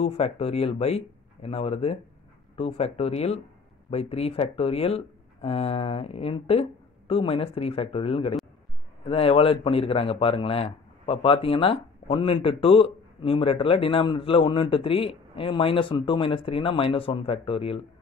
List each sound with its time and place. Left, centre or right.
0.0 s a man's voice: left